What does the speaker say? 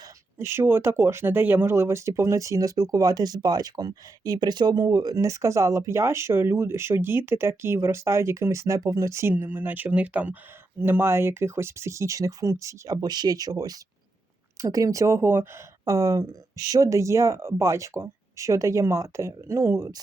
Що також не дає можливості повноцінно спілкуватись з батьком. І при цьому не сказала б я, що діти такі виростають якимись неповноцінними, наче в них там немає якихось психічних функцій або ще чогось. Окрім цього, що дає батько, що дає мати? Ну,